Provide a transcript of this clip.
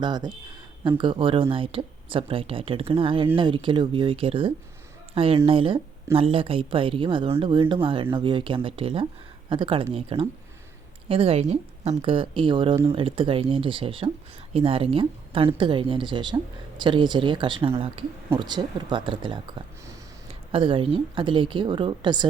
കൂടാതെ നമുക്ക് ഓരോന്നായിട്ട് സെപ്പറേറ്റായിട്ട് എടുക്കണം. ആ എണ്ണ ഒരിക്കലും ഉപയോഗിക്കരുത്. ആ എണ്ണയിൽ നല്ല കയ്പ്പായിരിക്കും. അതുകൊണ്ട് വീണ്ടും ആ എണ്ണ ഉപയോഗിക്കാൻ പറ്റില്ല, അത് കളഞ്ഞേക്കണം. ഇത് കഴിഞ്ഞ് നമുക്ക് ഈ ഓരോന്നും എടുത്തു കഴിഞ്ഞതിന് ശേഷം ഈ നാരങ്ങ തണുത്ത് കഴിഞ്ഞതിന് ശേഷം ചെറിയ ചെറിയ കഷ്ണങ്ങളാക്കി മുറിച്ച് ഒരു പാത്രത്തിലാക്കുക. അത് കഴിഞ്ഞ് അതിലേക്ക് ഒരു.